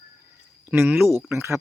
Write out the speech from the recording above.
หนึ่งลูกนะครับ